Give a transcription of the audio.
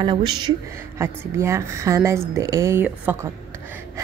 على وشي. هتسيبيها 5 دقايق فقط.